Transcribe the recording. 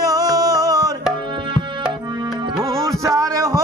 হুশার।